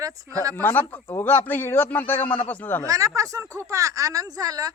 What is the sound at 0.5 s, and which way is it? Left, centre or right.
A man's voice, left.